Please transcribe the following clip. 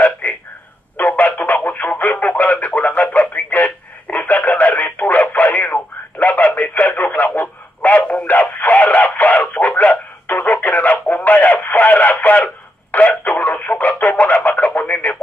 Te. Donc bato bakosauver mboka na ndeko na ngai Papi Gen ezaka na retour ya Fayulu na bamessage oyo nango babunda fara fara. Sikoyo tozokende na komba ya fara fara, place tokonosuka tomona makambo nini.